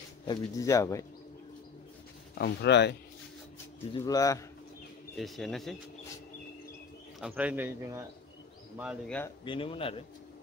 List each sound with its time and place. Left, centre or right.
0.3 s speech: centre
2.3 s speech: left
3.9 s speech: centre
5.1 s speech: centre
7.2 s speech: centre
9.4 s speech: left